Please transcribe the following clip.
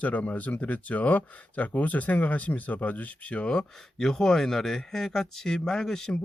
자라 말씀드렸죠. 자, 그것을 생각하시면서 봐주십시오. 여호와의 날에 해같이 맑으신.